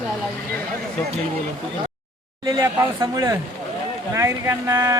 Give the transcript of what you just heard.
आलेल्या पावसामुळं नागरिकांना.